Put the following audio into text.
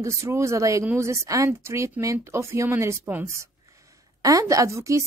Through the diagnosis and treatment of human response and advocacy.